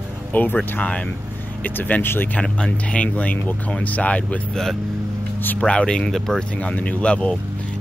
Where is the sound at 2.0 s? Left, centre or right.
Left.